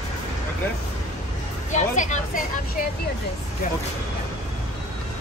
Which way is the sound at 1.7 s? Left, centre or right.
Left.